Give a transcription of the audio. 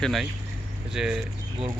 নাই যে গরু।